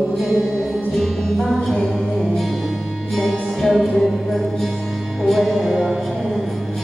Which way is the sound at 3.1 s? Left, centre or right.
Centre.